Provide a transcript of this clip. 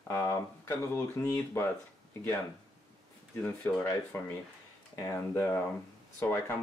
Kind of look neat, but again, didn't feel right for me. And so I come